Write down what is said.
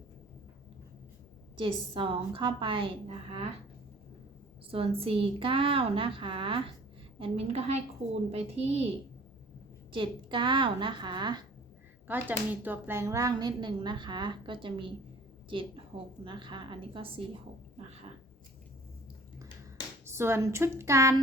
72 เข้าไปนะคะ ส่วน 49 นะคะแอดมินก็ให้คูณไปที่ 79 นะคะ ก็จะมีตัวแปลงร่างนิดนึงนะคะ ก็จะมี 76 นะคะ อันนี้ก็ 46 นะคะ ส่วนชุดกัน